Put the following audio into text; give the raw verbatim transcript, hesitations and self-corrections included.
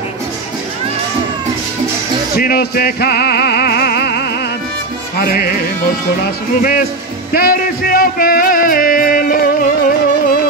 Si nos dejan, haremos con las nubes terciopelo.